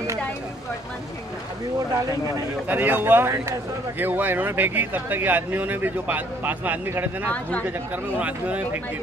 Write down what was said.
अभी वो डालेंगे नहीं। सर ये हुआ, इन्होंने फेंकी, तब तक ये आदमियों ने भी, जो पास में आदमी खड़े थे ना, धूल के चक्कर में उन आदमियों ने फेंक दी।